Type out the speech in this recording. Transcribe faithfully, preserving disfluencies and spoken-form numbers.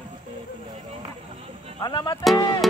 Ana mate.